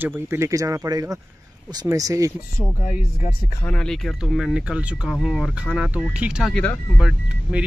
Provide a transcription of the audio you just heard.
वहीं पे लेके जाना पड़ेगा, उसमें से एक। सो गाइस, घर से खाना लेकर तो मैं निकल चुका हूँ और खाना तो ठीक ठाक ही था, बट मेरी।